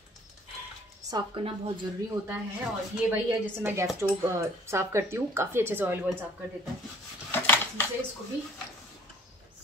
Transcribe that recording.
साफ़ करना बहुत ज़रूरी होता है। और ये वही है जिससे मैं गैस स्टोव साफ़ करती हूँ, काफ़ी अच्छे से ऑयल वॉयल साफ़ कर देता है। इसी से इसको भी।